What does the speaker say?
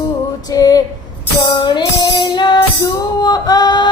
છે. ભણેલા જુઓ.